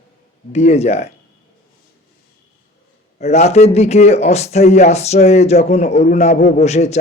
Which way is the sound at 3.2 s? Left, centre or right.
Left.